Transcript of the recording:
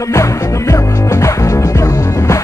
The mirror, the mirror, the mirror, the mirror.